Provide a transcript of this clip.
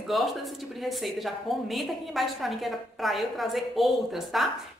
Gosta desse tipo de receita, já comenta aqui embaixo pra mim que era pra eu trazer outras, tá?